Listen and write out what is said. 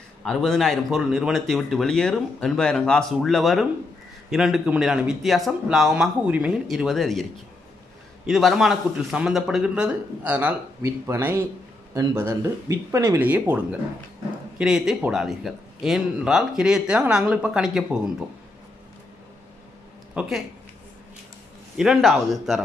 60,000 பொருள் நிறுவனத்தை விட்டு வெளியேறும், 80,000 காசு உள்ள வரும். இரண்டுக்கும் இடையிலான வித்தியாசம் லாபமாக உரிமையில் 20 அதிகரிக்கும். இது வருமான கூற்றில் சம்பந்தப்படுகின்றது. அதனால் விற்பனை என்பதன்று விற்பனை விலையே போடுங்கள், கிரயத்தை போடாதீர்கள். ஏனென்றால் கிரயத்தை நாங்கள் இப்போ கணிக்கப் போகின்றோம். ஓகே, இரண்டாவது தரவு.